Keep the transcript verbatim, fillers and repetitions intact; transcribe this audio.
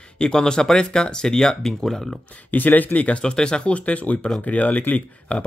Y cuando se aparezca sería vincularlo. Y si le dais clic a estos tres ajustes, uy, perdón, quería darle clic a la